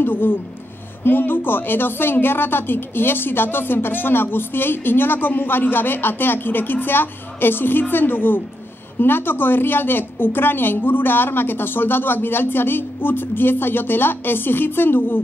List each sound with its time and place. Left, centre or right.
0.0 s a woman's voice: left